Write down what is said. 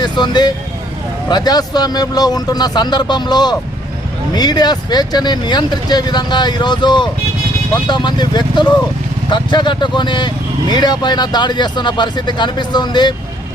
ప్రజాస్వామ్యంలో ఉంటున్న సందర్భంలో మీడియా స్వేచ్ఛని నియంత్రించే విధంగా ఈరోజు కొంతమంది వ్యక్తులు కక్ష కట్టుకొని మీడియా పైన దాడి చేస్తున్న పరిస్థితి కనిపిస్తుంది.